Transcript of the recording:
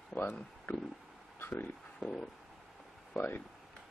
1, 2, 3, 4, 5.